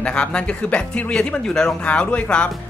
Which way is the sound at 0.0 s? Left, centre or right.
Centre.